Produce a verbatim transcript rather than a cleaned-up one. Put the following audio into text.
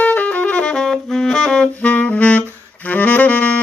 (no speech)